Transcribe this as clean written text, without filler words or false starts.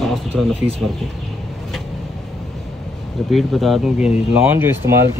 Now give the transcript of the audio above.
साफ़ सुथरा नफीस वर्क है। रिपीट बता दूं कि लॉन जो इस्तेमाल।